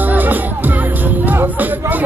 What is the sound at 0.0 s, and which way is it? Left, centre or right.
Music, right.